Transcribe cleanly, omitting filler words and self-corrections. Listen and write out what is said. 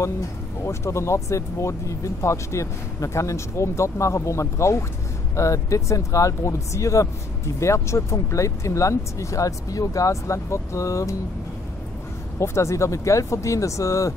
Von Ost- oder Nordsee, wo die Windpark steht. Man kann den Strom dort machen, wo man braucht, dezentral produzieren. Die Wertschöpfung bleibt im Land. Ich als Biogaslandwirt hoffe, dass ich damit Geld verdiene. Das